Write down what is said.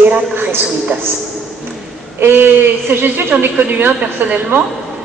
Eran jesuitas. Et ces jésuites, j'en ai connu un personnellement.